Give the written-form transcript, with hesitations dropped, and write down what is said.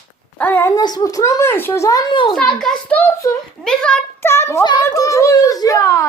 Ay Enes Batur'a mı? Söz almıyor. Sen kaçta olsun? Biz artık Roman tutuyoruz ya.